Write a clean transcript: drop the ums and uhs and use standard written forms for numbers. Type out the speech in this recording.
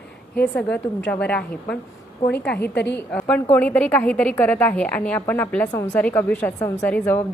हे सगळं तुमच्यावर आहे. पण कोणीतरी काहीतरी करत आहे आणि आपण आपल्या संसारिक आयुष्यात संसारी जबाबदारी.